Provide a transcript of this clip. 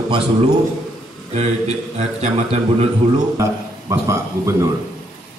Kapuas Hulu, dari Kecamatan Bunut Hulu, Bapak Gubernur.